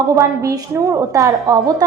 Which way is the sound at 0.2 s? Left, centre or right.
Right.